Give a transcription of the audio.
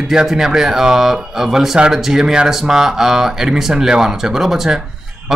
વિદ્યાર્થીને આપણે વલસાડ જીએમઈઆરએસમાં એડમિશન લેવાનું છે, બરોબર છે?